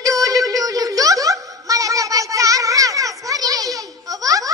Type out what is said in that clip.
लुटू लुटू लुटू मला त्या बाईचा रागच भारी येई. अव.